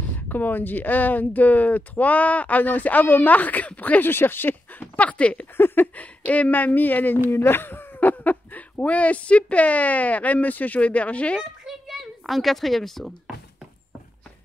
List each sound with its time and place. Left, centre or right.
0.1 s speech: left
4.0 s speech: left
4.9 s speech: left
5.6 s speech: left
7.2 s speech: left
11.6 s a sound: centre